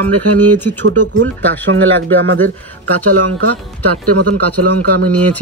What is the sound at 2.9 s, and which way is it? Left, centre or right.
Speech, right.